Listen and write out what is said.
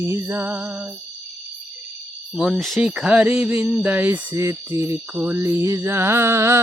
যায়। মন শিখারি বিন্দাইছে তীর কলিজায়।